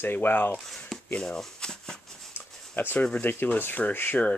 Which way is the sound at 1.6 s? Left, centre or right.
Centre.